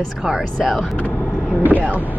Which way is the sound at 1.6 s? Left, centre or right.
Right.